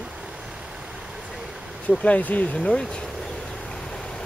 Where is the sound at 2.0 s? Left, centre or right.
Left.